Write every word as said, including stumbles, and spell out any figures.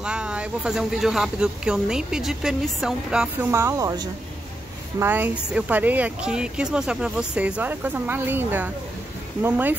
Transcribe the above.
Lá, eu vou fazer um vídeo rápido porque eu nem pedi permissão pra filmar a loja. Mas eu parei aqui, quis mostrar pra vocês. Olha que coisa mais linda. Mamãe